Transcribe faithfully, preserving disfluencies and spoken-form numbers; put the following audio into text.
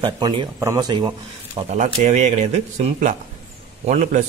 Cut பண்ணி அப்புறமா செய்வோம். ஸோ அதெல்லாம் தேவையே கிடையாது. சிம்பிளாக ஒன்று ப்ளஸ்.